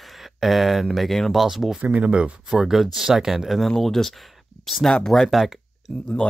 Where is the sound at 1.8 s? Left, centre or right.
Right.